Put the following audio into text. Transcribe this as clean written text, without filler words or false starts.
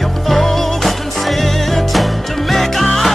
Your folks consent to make our